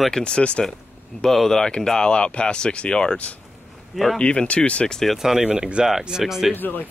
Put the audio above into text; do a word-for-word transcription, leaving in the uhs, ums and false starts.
A consistent bow that I can dial out past sixty yards. Yeah. Or even two sixty. It's not even exact yeah, sixty. No, yours is at like